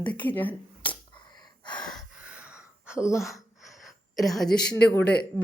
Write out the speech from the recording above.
എന്തൊക്കെ ഞാൻ അല്ലാ, രാജേഷിന്റെ കൂടെ.